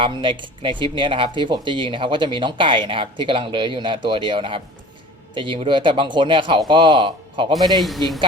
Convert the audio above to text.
ในคลิปนี้นะครับ ที่ผมจะยิงนะครับ ก็จะมีน้องไก่นะครับ ที่กำลังเลื้อยอยู่นะตัวเดียวนะครับ จะยิงไปด้วยแต่บางคนเนี่ยเขาก็ไม่ได้ยิงไก่